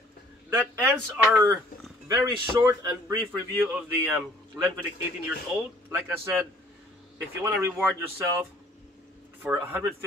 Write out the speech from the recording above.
That ends our very short and brief review of the Glenfiddich 18 years old. Like I said, if you want to reward yourself for